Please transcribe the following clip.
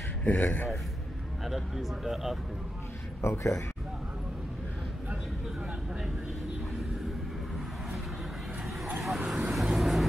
Yeah. But I don't use it often. Okay.